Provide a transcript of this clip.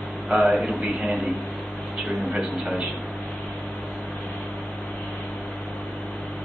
It'll be handy during the presentation.